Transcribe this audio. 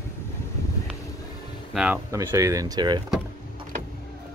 Now, let me show you the interior.